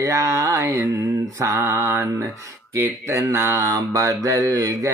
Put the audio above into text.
गया इंसान, कितना बदल।